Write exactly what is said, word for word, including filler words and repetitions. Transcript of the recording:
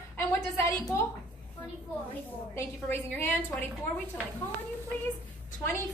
And what does that equal? twenty-four. twenty-four. Thank you for raising your hand. twenty-four. Wait till I call on you, please. twenty-four.